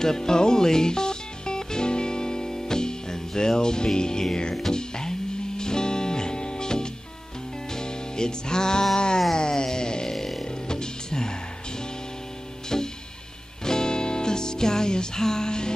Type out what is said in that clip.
The police, and they'll be here any minute. It's high time. The sky is high.